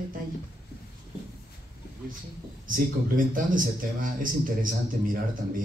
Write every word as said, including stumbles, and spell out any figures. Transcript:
Detalle. Sí, complementando ese tema, es interesante mirar también.